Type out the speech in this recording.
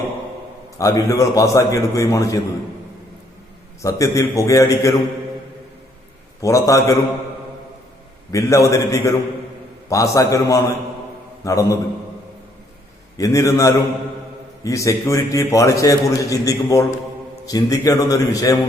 ആ ബില്ലുകൾ പാസാക്കിയെടുക്കുകയുമാണ് ചെയ്തത്. സത്യത്തിൽ പുകയടിക്കലും പുറത്താക്കലും ബില്ലവതരിപ്പിക്കലും പാസാക്കലുമാണ് നടന്നത്. എന്നിരുന്നാലും ഈ സെക്യൂരിറ്റി പാളിച്ചയെക്കുറിച്ച് ചിന്തിക്കുമ്പോൾ ചിന്തിക്കേണ്ടുന്നൊരു വിഷയമുണ്ട്.